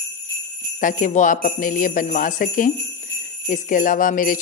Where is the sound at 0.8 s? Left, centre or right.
Left.